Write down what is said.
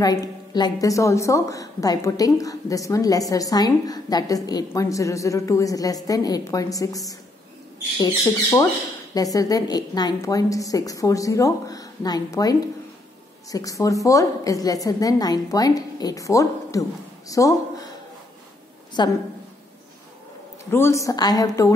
Write like this also by putting this one lesser sign, that is 8.002 is less than 8.6864, lesser than 9.640, 9.644 is lesser than 9.842. So some rules I have told.